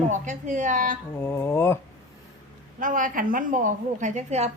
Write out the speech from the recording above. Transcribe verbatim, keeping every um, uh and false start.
บอกแค่เทื่อ โอ้ แล้วว่าขันมันบอกลูกให้จักเทื่อ